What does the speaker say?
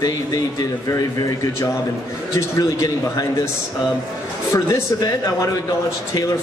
They did a very, very good job in just really getting behind this. For this event, I want to acknowledge Taylor.